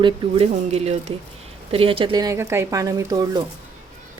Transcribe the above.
पिवळे होऊन गेले होते. तर ह्याच्यातले नाही का काही पानं मी तोडलो.